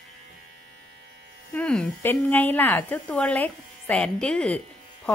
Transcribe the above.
เป็นไงล่ะเจ้าตัวเล็กแสนดื้อ